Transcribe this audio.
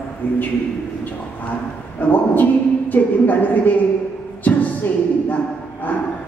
完全唔記錯啊！我唔知即係點解咧？佢哋74年啊。